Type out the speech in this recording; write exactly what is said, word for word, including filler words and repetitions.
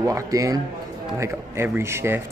Walked in, like every shift.